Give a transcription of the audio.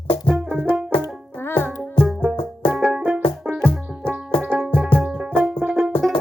হ্যাঁ।